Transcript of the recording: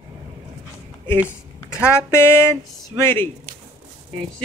It's Captain Sweetie. And